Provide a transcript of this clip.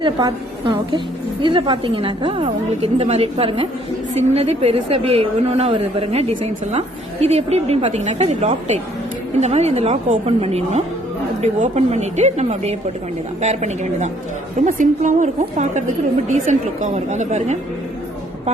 இதில் ஓகே, இதில் பார்த்தீங்கன்னாக்கா உங்களுக்கு இந்த மாதிரி பாருங்க, சின்னது பெருசு அப்படியே ஒன்று ஒன்றா வருது பாருங்க டிசைன்ஸ் எல்லாம். இது எப்படி அப்படின்னு பார்த்தீங்கன்னாக்கா இது லாக் டைப். இந்த மாதிரி இந்த லாக் ஓப்பன் பண்ணிடணும். இப்படி ஓப்பன் பண்ணிட்டு நம்ம அப்படியே போட்டுக்க வேண்டியதான், வேர் பண்ணிக்க வேண்டியதான். ரொம்ப சிம்பிளாகவும் இருக்கும், பார்க்கறதுக்கு ரொம்ப டீசென்ட் லுக்காகவும் இருக்கும். அதை பாருங்க.